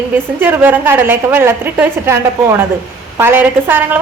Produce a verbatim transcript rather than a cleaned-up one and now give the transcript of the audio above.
പീസും ചെറുപയറും കടലയൊക്കെ വെള്ളത്തിലിട്ട് വെച്ചിട്ടാണ് പോണത്. പലചരക്ക് സാധനങ്ങൾ.